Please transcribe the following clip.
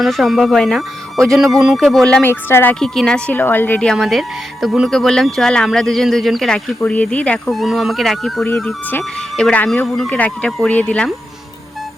সম্ভব হয় না। ওই জন্য বুনুকে বললাম, এক্সট্রা রাখি কিনা ছিল অলরেডি আমাদের, তো বুনুকে বললাম চল আমরা দুজন দুজনকে রাখি পরিয়ে দিই। দেখো বুনু আমাকে রাখি পরিয়ে দিচ্ছে, এবার আমিও বুনুকে রাখিটা পরিয়ে দিলাম।